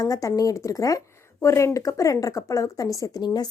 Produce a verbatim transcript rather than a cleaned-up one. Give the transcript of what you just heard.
அங்கே தண்ணி எடுத்துருக்கிறேன். ஒரு ரெண்டு கப்பு ரெண்டரை கப் அளவுக்கு தண்ணி சேர்த்துனீங்கன்னா.